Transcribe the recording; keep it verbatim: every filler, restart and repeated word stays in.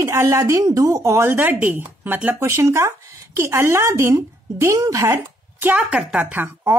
Aladdin do all the day? मतलब question का कि अलादीन दिन भर क्या करता था।